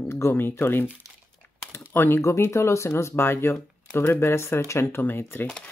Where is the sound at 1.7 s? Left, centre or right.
Left.